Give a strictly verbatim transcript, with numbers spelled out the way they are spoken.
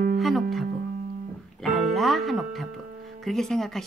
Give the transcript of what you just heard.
한 옥타브, 랄라 한 옥타브 그렇게 생각하시면.